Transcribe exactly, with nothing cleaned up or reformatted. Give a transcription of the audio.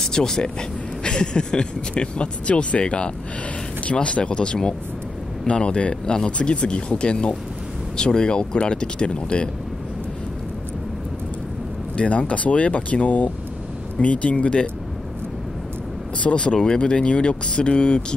調整。年末調整が来ましたよ、今年も。なので、あの、次々保険の書類が送られてきてるので、で、なんかそういえば昨日、ミーティングで、そろそろウェブで入力する企